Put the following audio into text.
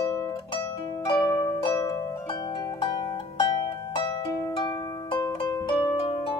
(no speech)